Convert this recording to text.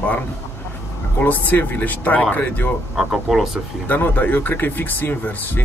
Barn. Acolo sunt țevile și tare Barn. Cred eu. Acolo să fie. Dar nu, dar eu cred că e fix invers, știi?